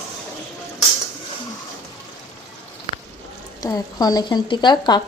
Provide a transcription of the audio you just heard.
তো এখন এখান থেকে।